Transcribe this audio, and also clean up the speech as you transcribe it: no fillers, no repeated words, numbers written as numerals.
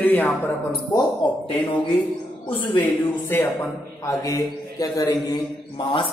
यहाँ पर अपन को ऑब्टेन होगी। उस वैल्यू से अपन आगे क्या करेंगे, मास।